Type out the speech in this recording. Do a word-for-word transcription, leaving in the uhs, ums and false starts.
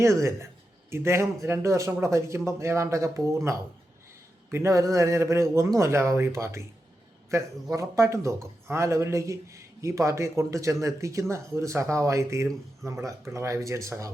അത് തന്നെ. ഇദ്ദേഹം രണ്ട് വർഷം കൂടെ ഭരിക്കുമ്പം ഏതാണ്ടൊക്കെ പൂർണ്ണമാവും. പിന്നെ വരുന്ന തെരഞ്ഞെടുപ്പിൽ ഒന്നുമല്ലാതാവും ഈ പാർട്ടി, ഉറപ്പായിട്ടും തോക്കും. ആ ലെവലിലേക്ക് ഈ പാർട്ടിയെ കൊണ്ട് ചെന്ന് എത്തിക്കുന്ന ഒരു സഖാവായി തീരും നമ്മുടെ പിണറായി വിജയൻ സഖാവ്.